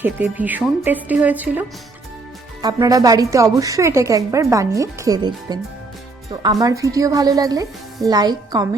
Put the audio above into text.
খেতে ভীষণ টেস্টি হয়েছিল। আপনারা বাড়িতে অবশ্যই এটাকে একবার বানিয়ে খেয়ে দেখবেন। তো আমার ভিডিও ভালো লাগলে লাইক, কমেন্ট।